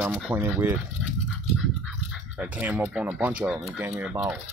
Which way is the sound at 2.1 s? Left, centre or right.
Centre.